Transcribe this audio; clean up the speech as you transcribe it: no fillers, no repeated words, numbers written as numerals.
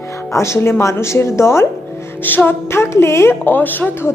আসলে মানুষের দল সৎ থাকলে অসৎ।